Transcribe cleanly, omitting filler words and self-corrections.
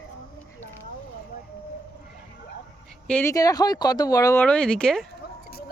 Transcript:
এদিকে দেখো কত বড় বড় এদিকে।